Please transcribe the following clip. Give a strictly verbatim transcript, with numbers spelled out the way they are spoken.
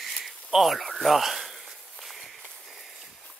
Oh là là.